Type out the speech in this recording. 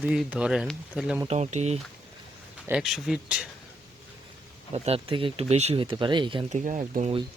যদি ধরেন তাহলে মোটামুটি 100 ফিট বা তার থেকে একটু বেশি হতে পারে। এখান থেকে একদম ওই।